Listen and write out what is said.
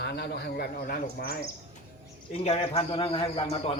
หาน้ำต้องให้รันเอาน้ำดอกไม้ เองอยากได้พันธุ์ตัวนั้นก็ให้รันมาตอน